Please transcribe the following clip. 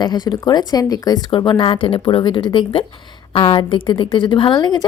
দেখা শুরু করেছেন, রিকোয়েস্ট করব না টেনে পুরো ভিডিওটি দেখবেন। আর দেখতে দেখতে যদি ভালো লেগে যায়।